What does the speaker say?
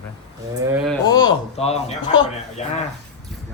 เออ โอ้ ถูกต้อง เนี่ยพัดไปเนี่ยเอายาง อ่ะ